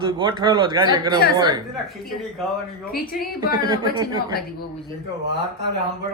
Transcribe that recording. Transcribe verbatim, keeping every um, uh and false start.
ગોઠવેલો જ કાર્યક્રમ હોય. ખીચડી ખાવાની જો. ખીચડી પણ પછી ન ખાધી બાબુજી. તો વાર્તા સાંભળવા.